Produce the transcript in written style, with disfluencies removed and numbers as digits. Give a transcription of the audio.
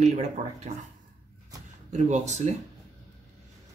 ഇവിടെ പ്രൊഡക്റ്റാണ്. ഒരു ബോക്സിൽ.